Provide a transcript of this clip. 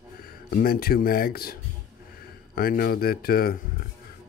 Mentu mags. I know that.